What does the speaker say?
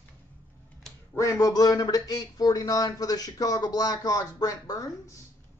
Rainbow Blue, number to 849 for the Chicago Blackhawks, Brent Burns.